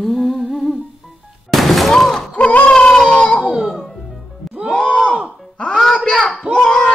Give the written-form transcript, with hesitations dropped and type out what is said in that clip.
Socorro! Vó, abre a porta!